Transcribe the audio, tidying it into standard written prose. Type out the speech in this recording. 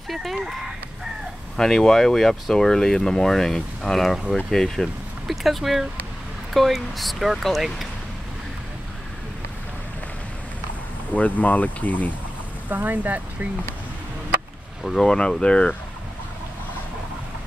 You think? Honey, why are we up so early in the morning on our vacation? Because we're going snorkeling. Where's Molokini? Behind that tree. We're going out there.